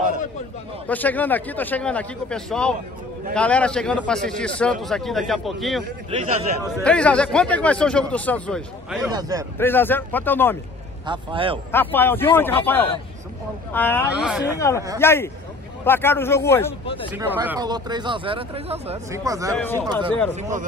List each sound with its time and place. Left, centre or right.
0.8 s a man's voice: centre
6.0 s a man's voice: right
6.8 s speech: centre
9.1 s speech: centre
9.6 s a man's voice: centre
11.1 s a man's voice: centre
11.7 s a man's voice: centre
14.2 s speech: centre
15.0 s a man's voice: centre
16.8 s speech: left
17.1 s speech: centre
19.5 s speech: centre
19.9 s a man's voice: centre